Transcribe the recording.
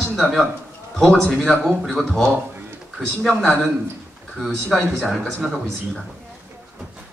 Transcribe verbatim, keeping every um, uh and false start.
하신다면 더 재미나고 그리고 더 그 신명나는 그 시간이 되지 않을까 생각하고 있습니다.